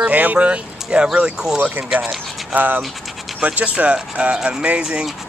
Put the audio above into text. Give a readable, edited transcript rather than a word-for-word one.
Amber. Maybe. Yeah, really cool looking guy. But just an amazing